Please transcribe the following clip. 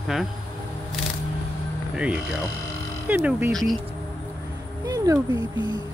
Huh? There you go. Hello, baby. Hello, baby.